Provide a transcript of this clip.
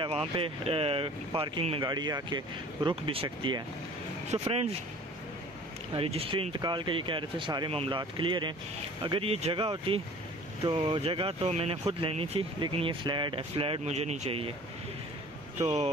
वहाँ पे पार्किंग में गाड़ी आके रुक भी सकती है। So friends, registry इंतकाल का ये कह रहे थे सारे मामलात क्लियर हैं। अगर ये जगह होती तो जगह तो मैंने ख़ुद लेनी थी, लेकिन ये फ़्लैट है, फ़्लैट मुझे नहीं चाहिए। तो।